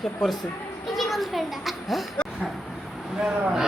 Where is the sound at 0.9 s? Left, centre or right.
Centre.